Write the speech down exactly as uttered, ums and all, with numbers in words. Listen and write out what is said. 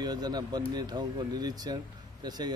योजना बन्ने ठाउँको निरीक्षण, त्यसै।